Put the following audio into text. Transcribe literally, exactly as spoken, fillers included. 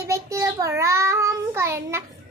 ব্যক্তির উপর রহম করেন না।